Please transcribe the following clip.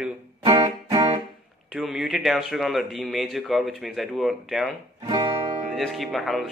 Two muted downstroke on the D major chord, which means I do it down and then just keep my hand on the